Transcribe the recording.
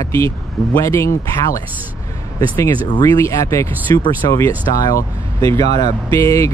At the Wedding Palace. This thing is really epic, super Soviet style. They've got a big